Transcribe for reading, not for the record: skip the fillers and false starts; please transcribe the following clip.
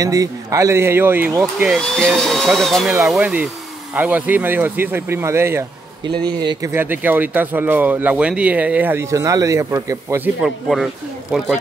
Wendy. Ah, le dije yo, ¿y vos qué sos de familia la Wendy? Algo así, me dijo, sí, soy prima de ella. Y le dije, es que fíjate que ahorita solo la Wendy es adicional, le dije, porque pues sí, por cualquier.